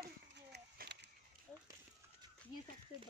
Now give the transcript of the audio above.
ये सबसे।